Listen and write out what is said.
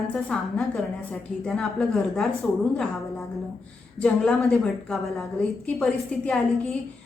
सामना करण्यासाठी त्यांना आपलं घरदार सोडून राहावं लागलं, जंगलामध्ये भटकावं लागलं. इतकी परिस्थिती आली की.